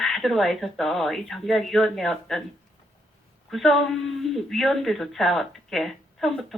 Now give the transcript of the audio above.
다 들어와 있어서 이 장기요양위원회 어떤 구성위원들조차 어떻게 처음부터.